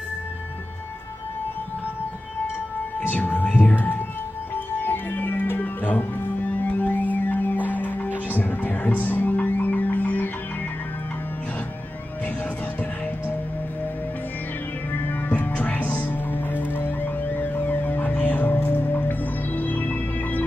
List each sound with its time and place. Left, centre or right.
3.0 s music: left
15.0 s music: left